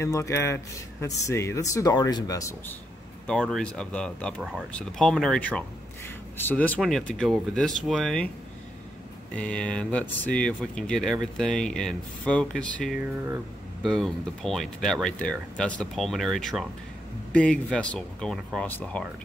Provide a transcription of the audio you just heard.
And look at, let's see, let's do the arteries and vessels. The arteries of the upper heart. So the pulmonary trunk. So this one you have to go over this way. And let's see if we can get everything in focus here. Boom, the point, that right there. That's the pulmonary trunk. Big vessel going across the heart.